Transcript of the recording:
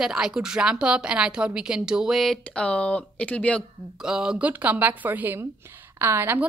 That I could ramp up, and I thought we can do it. It'll be a good comeback for him. And I'm going